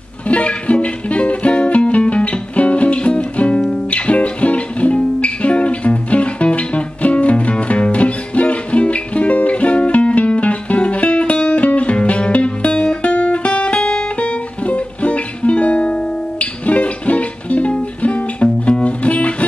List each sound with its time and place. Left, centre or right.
0.3 s music: left